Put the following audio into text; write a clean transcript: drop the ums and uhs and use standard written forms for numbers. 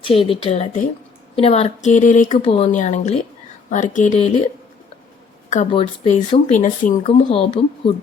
ചെയ്തിട്ടുള്ളത്. പിന്നെ വർക്ക് ഏരിയയിലേക്ക് പോകുന്നതാണെങ്കിൽ വർക്ക് ഏരിയയിൽ കബോർഡ് സ്പേസും പിന്നെ സിങ്കും ഹോബും.